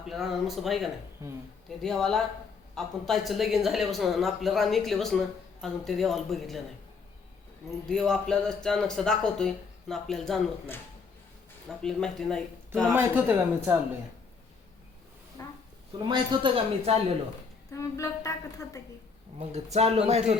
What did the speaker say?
आपल्या रानात मसोबा आहे का नाही, त्या देवाला आपण ताईचं लगीन झाल्यापासून आणि आपलं रान इकल्यापासून अजून त्या देवाला बघितलं नाही. मग देव आपल्याला अचानक दाखवतोय आणि आपल्याला जाणवत नाही आणि आपल्याला माहिती नाही. तुला माहित होतं का मी चाललोय? तुला माहित होतं का मी चाललेलो? तुम्ही ब्लॉग टाकत होता की. मग चाललो माहित होतं.